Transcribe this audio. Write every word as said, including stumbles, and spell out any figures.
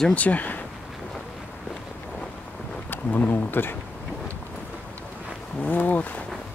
Идемте внутрь. Вот.